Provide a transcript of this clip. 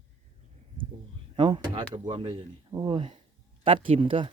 เอา ขากระบวมได้ยังนี่ โอ้ย ตัดทิ่มตัว